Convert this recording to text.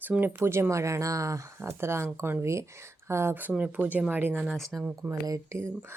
ಸುಮ್ಮನೆ ಪೂಜೆ ಮಾಡೋಣ ಆ ಥರ ಅಂದ್ಕೊಂಡ್ವಿ. ಸುಮ್ಮನೆ ಪೂಜೆ ಮಾಡಿ ನಾನು ಅರಿಶಿನ ಕುಂಕುಮ ಎಲ್ಲ ಇಟ್ಟು.